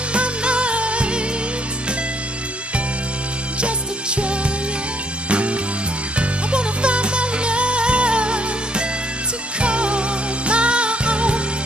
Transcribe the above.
My nights just to try it. I wanna find my love to call my own.